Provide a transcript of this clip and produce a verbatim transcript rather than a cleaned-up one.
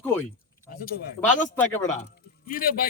কই বাজাস থাকে বড়া। কি রে ভাই?